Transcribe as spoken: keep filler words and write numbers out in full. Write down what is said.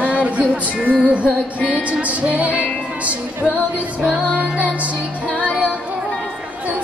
You to her kitchen chair. She broke your throne and she cut your hair.